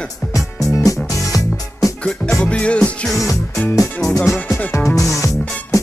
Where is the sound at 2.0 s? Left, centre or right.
Centre.